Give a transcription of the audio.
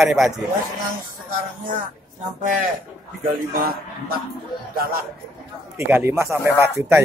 Nih Pak Haji? Ya, sekarangnya sampai 35 4 juta lah. 35 sampai 4 juta.